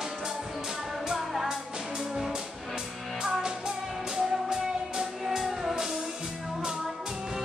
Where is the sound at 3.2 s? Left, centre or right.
Right.